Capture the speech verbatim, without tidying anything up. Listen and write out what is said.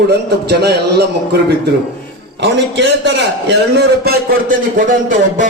ಅಂತ ಜನ ಎಲ್ಲ ಮುಕ್ಕರು ಬಿದ್ರು. ಅವನಿಗೆ ಕೇಳ್ತಾರ, ಎರಡ್ನೂರು ರೂಪಾಯಿ ಕೊಡ್ತೇನೆ ಕೊಡಂತ ಒಬ್ಬ.